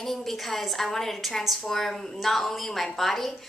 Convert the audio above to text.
Because I wanted to transform not only my body,